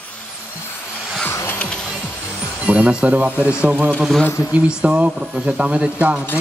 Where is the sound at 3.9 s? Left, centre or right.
Centre.